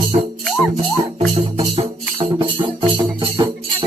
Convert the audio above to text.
(no speech)